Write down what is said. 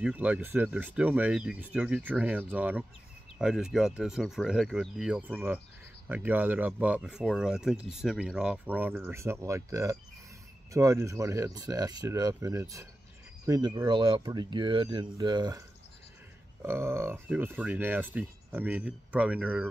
Like I said, they're still made. You can still get your hands on them. I just got this one for a heck of a deal from a guy that I bought before. I think he sent me an offer on it or something like that. So I just went ahead and snatched it up, and it's cleaned the barrel out pretty good, and it was pretty nasty. I mean, it probably never